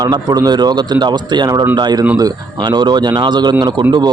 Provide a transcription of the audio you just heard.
മരണപ്പെടുന്ന ഒരു രോഗത്തിന്റെ അവസ്ഥയാണ് അവിടെ ഉണ്ടായിരുന്നത്. അങ്ങനെ ഓരോ ജനാസകൾ ഇങ്ങനെ കൊണ്ടുപോകും.